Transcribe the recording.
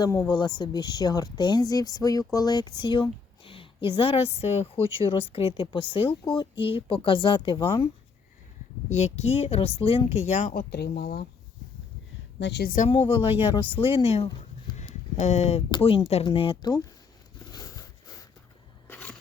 Замовила собі ще гортензії в свою колекцію. І зараз хочу розкрити посилку і показати вам, які рослинки я отримала. Значить, замовила я рослини по інтернету.